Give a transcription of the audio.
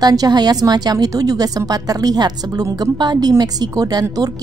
Cahaya semacam itu juga sempat terlihat sebelum gempa di Meksiko dan Turki.